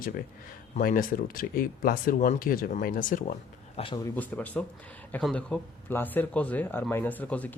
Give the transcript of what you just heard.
যাবে? মাইনাসের root three. এই প্লাসের ওয়ান কি হয়ে যাবে? মাইনাসের ওয়ান। আশা করি বুঝতে পারছো। এখন দেখো, প্লাসের কজে আর মাইনাসের কজে কি?